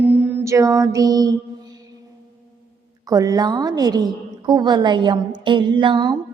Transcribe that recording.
ஜோதி. கொல்லாநெறி குவலயம் எல்லாம்.